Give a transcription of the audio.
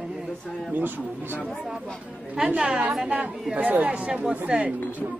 Me nsuo. Ɛna nana yɛsɛ hyɛ bɔ sɛ.